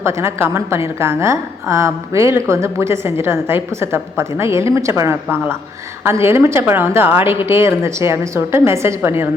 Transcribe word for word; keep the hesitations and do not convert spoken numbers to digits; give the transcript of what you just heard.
பார்த்திங்கன்னா கமெண்ட் பண்ணியிருக்காங்க. வேலுக்கு வந்து பூஜை செஞ்சுட்டு அந்த தைப்பூசத்தப்ப பார்த்திங்கன்னா எலுமிச்சை பழம் வைப்பாங்களாம். அந்த எலுமிச்சை பழம் வந்து ஆடிக்கிட்டே இருந்துச்சு அப்படின்னு சொல்லிட்டு மெசேஜ் பண்ணியிருந்தாங்க.